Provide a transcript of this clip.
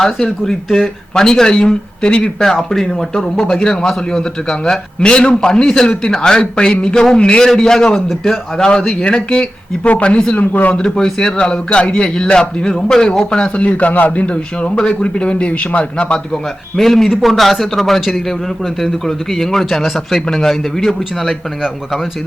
அரசியல் குறித்து பணிகளையும் தெரிவிப்பேன் அப்படின்னு மட்டும் ரொம்ப பகிரங்கமா சொல்லி வந்துட்டு இருக்காங்க. மேலும் பன்னீர்செல்வத்தின் அழைப்பை மிகவும் நேரடியாக வந்துட்டு, அதாவது எனக்கே இப்போ பன்னீர்செல்வம் கூட வந்துட்டு போய் சேர்ற அளவுக்கு ஐடியா இல்லை அப்படின்னு ரொம்பவே ஓப்பனா சொல்லியிருக்காங்க அப்படின்ற விஷயம் ரொம்பவே குறிப்பிட வேண்டிய விஷயமா இருக்குன்னா பாத்துக்கோங்க. மேலும் இது போன்ற அரசியல் தொடர்பான செய்திகளை உடனுக்குடன் தெரிந்து கொள்வதற்கு எங்களோட சேனலை சப்ஸ்கிரைப் பண்ணுங்க. இந்த வீடியோ பிடிச்சிருந்தா லைக் பண்ணுங்க. உங்க கமெண்ட்ஸ்.